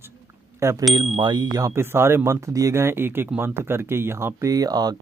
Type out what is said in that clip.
अप्रैल, मई, यहाँ पे सारे मंथ दिए गए हैं, एक एक मंथ करके यहाँ पे।